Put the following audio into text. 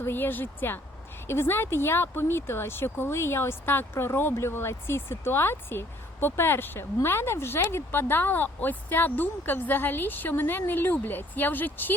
Своє життя. І ви знаєте, я помітила, що коли я ось так пророблювала ці ситуації, по-перше, в мене вже відпадала ось ця думка взагалі, що мене не люблять. Я вже чітко